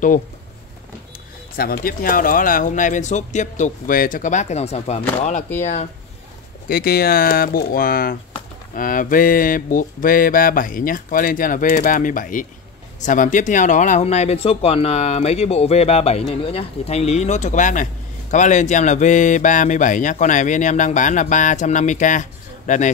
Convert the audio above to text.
Tô. Sản phẩm tiếp theo đó là hôm nay bên shop tiếp tục về cho các bác cái dòng sản phẩm đó là cái bộ V37 nhá. Các bác lên cho là V37. Sản phẩm tiếp theo đó là hôm nay bên shop còn mấy cái bộ V37 này nữa nhá, thì thanh lý nốt cho các bác này. Các bác lên cho em là V37 nhá. Con này bên em đang bán là 350k. Đợt này.